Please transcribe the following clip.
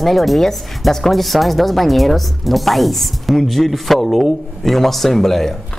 Melhorias das condições dos banheiros no país. Um dia ele falou em uma assembleia.